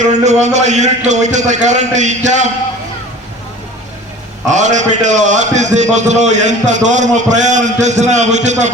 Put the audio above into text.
200 యూనిట్లు ఉచిత కరెంటు ఇచ్చాం. ఆడబిడ్డలు ఆర్టీసీ బస్సులో ఎంత దూరం ప్రయాణం చేసినా ఉచిత.